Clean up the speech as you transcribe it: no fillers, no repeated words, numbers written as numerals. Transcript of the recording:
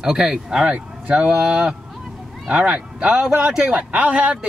Okay, all right. So, all right. Well, I'll tell you what. I'll have the